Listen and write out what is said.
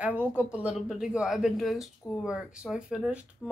I woke up a little bit ago. I've been doing schoolwork, so I finished